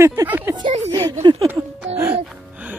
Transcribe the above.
Terus.